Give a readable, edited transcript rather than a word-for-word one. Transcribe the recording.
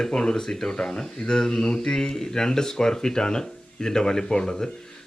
വലിപ്പമുള്ളൊരു sit ഔട്ടാണ് ഇത്. 102 square ഫീറ്റാണ് ഇതിന്റെ വലിപ്പമുള്ളത്.